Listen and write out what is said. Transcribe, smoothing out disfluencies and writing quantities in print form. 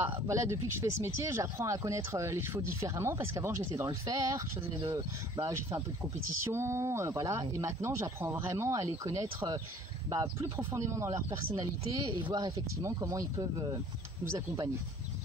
Voilà, depuis que je fais ce métier, j'apprends à connaître les chevaux différemment parce qu'avant j'étais dans le faire, j'ai fait un peu de compétition, voilà. Et maintenant j'apprends vraiment à les connaître plus profondément dans leur personnalité et voir effectivement comment ils peuvent nous accompagner.